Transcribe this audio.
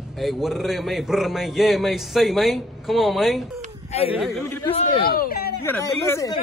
Hey, what it is, man? Brr, man. Yeah, man. Say, man. Come on, man. Hey, let me get a piece of that. You got a big ass thing.